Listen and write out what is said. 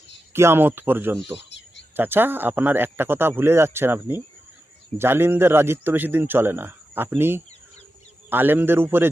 কিয়ামত পর্যন্ত। চাচা, আপনার একটা কথা ভুলে যাচ্ছেন আপনি, জালিমদের রাজত্ব বেশি দিন চলে না। আপনি আলেমদের উপরে।